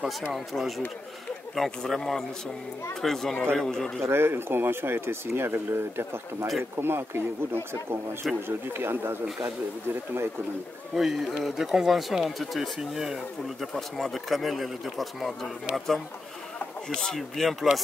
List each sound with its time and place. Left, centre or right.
0.3 s speech: centre
4.1 s speech: right
11.0 s speech: centre
13.7 s speech: centre
16.9 s speech: centre